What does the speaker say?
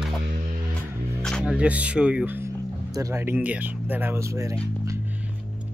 I'll just show you the riding gear that I was wearing.